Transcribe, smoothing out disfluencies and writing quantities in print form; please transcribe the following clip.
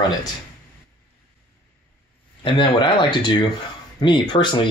Run it. And then what I like to do, me personally,